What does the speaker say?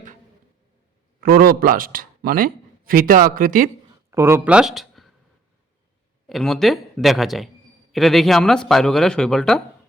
Chloroplast, মানে ফিতা আকৃতির ক্লোরোপ্লাস্ট এর মধ্যে দেখা যায়। এটা দেখে আমরা স্পাইরোগাইরা শৈবালটা